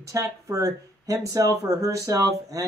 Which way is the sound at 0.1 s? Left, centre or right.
Right.